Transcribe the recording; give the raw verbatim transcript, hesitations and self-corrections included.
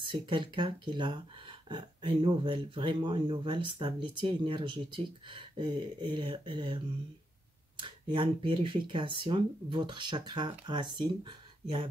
C'est quelqu'un qui a une nouvelle, vraiment une nouvelle stabilité énergétique et, et, et, il y a une purification, votre chakra racine, il y a.